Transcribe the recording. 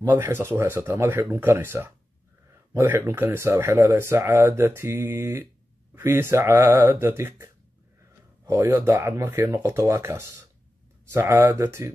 Madaxay saas u haysataa, madaxay dhunkanaysaa, madaxay dhunkanaysaa. Waxay leedahay: "Sacaadatii fii sacaadatik." Hooyo daacad markay noqoto waa kaas, sacaadatii.